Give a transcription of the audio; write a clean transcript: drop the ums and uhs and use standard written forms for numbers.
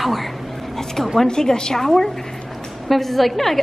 Let's go. Want to take a shower? Memphis is like, no, I